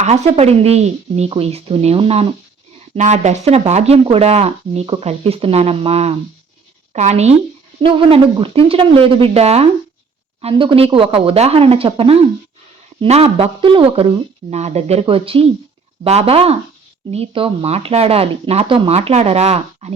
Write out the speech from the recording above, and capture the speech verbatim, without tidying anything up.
ఆశపడింది నీకు ఇస్తూనే ఉన్నాను. నా దర్శన భాగ్యం కూడా నీకు కల్పిస్తున్నానమ్మా. కానీ నువ్వు నన్ను గుర్తించడం లేదు బిడ్డా. అందుకు నీకు ఒక ఉదాహరణ చెప్పనా? నా భక్తులు ఒకరు నా దగ్గరకు వచ్చి, బాబా నీతో మాట్లాడాలి, నాతో మాట్లాడరా అని.